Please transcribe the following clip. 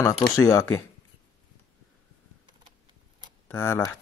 Tosiaankin. Tää lähtee.